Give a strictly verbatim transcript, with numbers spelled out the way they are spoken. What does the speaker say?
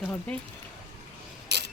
হবে।